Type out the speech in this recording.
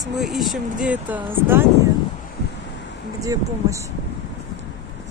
Мы ищем, где это здание, где помощь.